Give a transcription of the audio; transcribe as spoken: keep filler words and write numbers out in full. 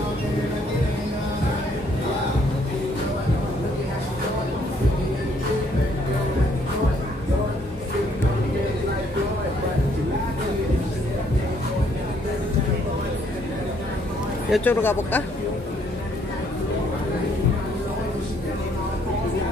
이쪽으로 가볼까?